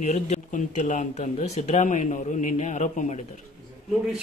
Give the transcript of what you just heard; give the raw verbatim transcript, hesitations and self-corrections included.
ನಿರುದ್ಯೋಗ ಕುಂತಿಲ್ಲ ಅಂತಂದು ಸಿದ್ದರಾಮಯ್ಯನವರು ನಿನ್ನೆ ಆರೋಪ ಮಾಡಿದ್ದಾರೆ. ನೋಡ್ರಿ.